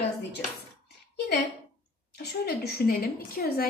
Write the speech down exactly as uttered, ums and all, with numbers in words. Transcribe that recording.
Diyeceğiz. Yine şöyle düşünelim. İki özellik.